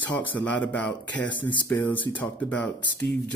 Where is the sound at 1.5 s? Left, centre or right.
Centre.